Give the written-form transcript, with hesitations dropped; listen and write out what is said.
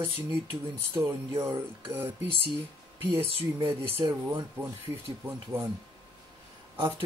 First, you need to install in your PC PS3 Media Server 1.50.1. After